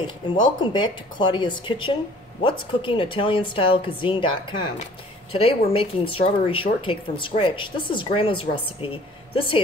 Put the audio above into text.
And welcome back to Claudia's Kitchen, whatscookingitalianstylecuisine.com. Today we're making strawberry shortcake from scratch. This is Grandma's recipe. This